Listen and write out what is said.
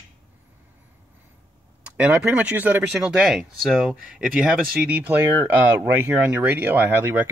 And I pretty much use that every single day. So if you have a CD player right here on your radio, I highly recommend.